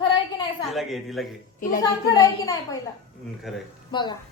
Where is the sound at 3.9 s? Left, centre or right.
Centre.